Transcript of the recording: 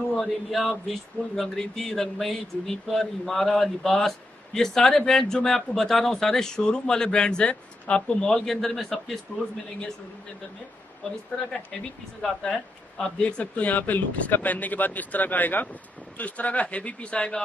Aurelia, wishful, Rangriti, रंगमयी, juniper, Imara, लिबास, ये सारे ब्रांड जो मैं आपको बता रहा हूँ सारे शोरूम वाले ब्रांड्स है। आपको मॉल के अंदर में सबके स्टोर्स मिलेंगे शोरूम के अंदर में। और इस तरह का हैवी पीसेस आता है, आप देख सकते हो यहाँ पे लुक इसका पहनने के बाद इस तरह का आएगा। तो इस तरह का हैवी पीस आएगा।